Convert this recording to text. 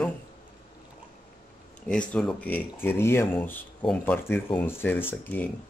Esto es lo que queríamos compartir con ustedes aquí.